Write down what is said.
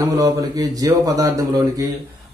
లోపలికి జీవ పదార్థంలోనికి.